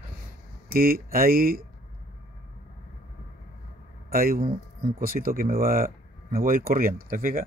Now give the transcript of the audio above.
Y ahí hay un cosito que me voy a ir corriendo, ¿te fijas?